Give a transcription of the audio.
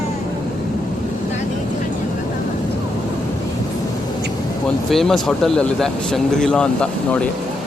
ಒಂದು famous hotel ಅಲ್ಲಿದೆ, ಶಂಗ್ರಿಲಾ ಅಂತ ನೋಡಿ.